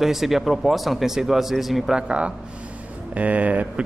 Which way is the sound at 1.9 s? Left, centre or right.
Right.